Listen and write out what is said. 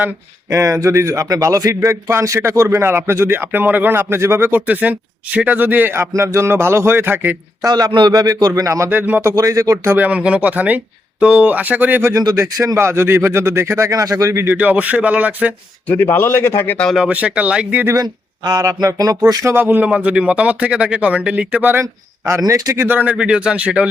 যদি আপনি ভালো ফিডব্যাক পান সেটা করবেন। আর আপনি যদি আপনি মনে করেন আপনি যেভাবে করতেছেন সেটা যদি আপনার জন্য ভালো হয়ে থাকে তাহলে আপনি ওইভাবে করবেন। আমাদের মতো করেই যে করতে হবে এমন কোনো কথা নেই। তো আশা করি এ পর্যন্ত দেখছেন, বা যদি এ পর্যন্ত দেখে থাকেন আশা করি ভিডিওটি অবশ্যই ভালো লাগছে। যদি ভালো লেগে থাকে তাহলে অবশ্যই একটা লাইক দিয়ে দিবেন। আর আপনার কোনো প্রশ্ন বা মূল্যবান যদি মতামত থেকে থাকে কমেন্টে লিখতে পারেন। আর নেক্সট কি ধরনের ভিডিও চান সেটাও।